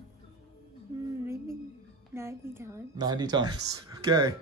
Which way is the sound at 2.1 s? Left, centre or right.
Centre.